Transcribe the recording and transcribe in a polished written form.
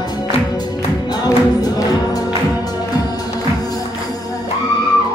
I will survive.